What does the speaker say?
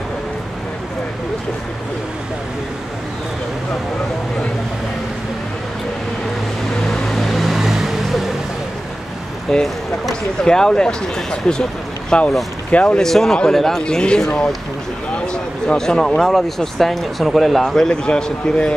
E che aule, scusa Paolo, che aule sono quelle là quindi? No, sono un'aula di sostegno, sono quelle là? Quelle bisogna sentire.